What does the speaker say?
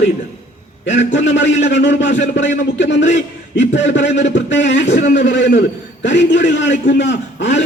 അറിയില്ല, എനക്കൊന്നും അറിയില്ല. കണ്ണൂർ ഭാഷയിൽ പറയുന്ന മുഖ്യമന്ത്രി ഇപ്പോൾ പറയുന്ന ഒരു പ്രത്യേക ആക്ഷൻ എന്ന് പറയുന്നത് കരിങ്കൊടി കാണിക്കുന്ന ആളുകൾ.